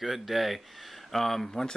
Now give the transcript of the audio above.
Good day. Once.